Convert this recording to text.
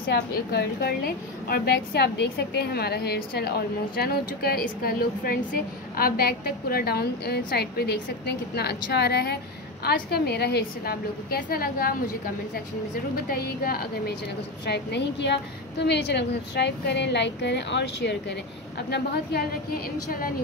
से आप कर्ल कर लें और बैक से आप देख सकते हैं हमारा hair style almost done हो चुका है। इसका लुक फ्रंट से आप बैक तक पूरा डाउन साइड पर देख सकते हैं कितना अच्छा आ रहा है। आज का मेरा हेयर स्टाइल आप लोगों को कैसा लगा मुझे कमेंट सेक्शन में ज़रूर बताइएगा। अगर मेरे चैनल को सब्सक्राइब नहीं किया तो मेरे चैनल को सब्सक्राइब करें, लाइक करें और शेयर करें। अपना बहुत ख्याल रखें। इंशाल्लाह।